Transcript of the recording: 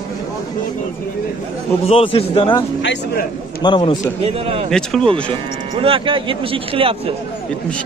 Bu buzoqli sigirdan ha? Qaysi biri? Mana bunisi. Necha pul bo'ldi shu? Buni aka 72 qilyapsiz. 72.